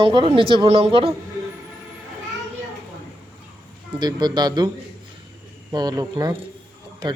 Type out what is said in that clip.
করো, নিচে প্রণাম করো। দিব্য দাদু বাবা লোকনাথ।